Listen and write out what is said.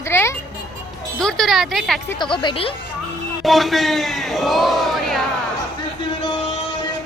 ದೂರ ದೂರ ಆದರೆ ಟ್ಯಾಕ್ಸಿ ತಗೋಬೇಡಿ. ಮೋರ್ಯಾ.